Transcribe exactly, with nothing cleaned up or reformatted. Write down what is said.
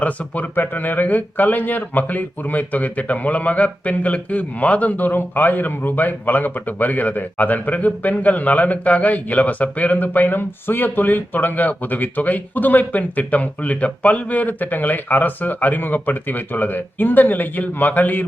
அரசு பொறுப்பேற்ற பிறகு கலைஞர் மகளிர் உரிமை தொகை திட்டம் மூலமாக பெண்களுக்கு மாதந்தோறும் ஆயிரம் ரூபாய் வழங்கப்பட்டு வருகிறது. அதன் பிறகு பெண்கள் நலனுக்காக இலவச பேருந்து பயணம், சுய தொழில் தொடங்க உதவித்தொகை, புதுமை பெண் திட்டம் உள்ளிட்ட பல்வேறு திட்டங்களை அரசு அறிமுகப்படுத்தி வைத்துள்ளது. இந்த நிலையில் மகளிர்